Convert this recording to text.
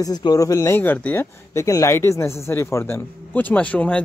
Chlorophyll नहीं करती है, लेकिन light is necessary for them. कुछ मशरूम है।